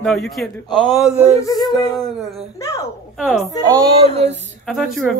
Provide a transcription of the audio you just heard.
No, you can't do all the stuff. No. Oh. All this. I thought you were.